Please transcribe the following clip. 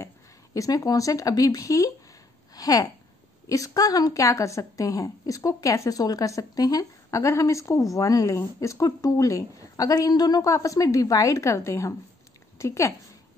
इसमें कांस्टेंट अभी भी है। इसका हम क्या कर सकते हैं, इसको कैसे सोल्व कर सकते हैं? अगर हम इसको 1 लें, इसको 2 लें, अगर इन दोनों को आपस में डिवाइड कर दें हम, ठीक है।